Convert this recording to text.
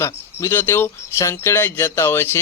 મિત્રો, તેઓ સંકળાઈ જતા હોય છે.